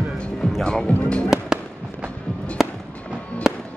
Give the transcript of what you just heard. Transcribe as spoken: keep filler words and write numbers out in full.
Няма го.